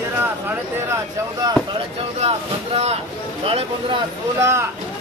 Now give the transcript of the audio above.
13, 13.5, 14, 14.5, 15, 15.5, 16.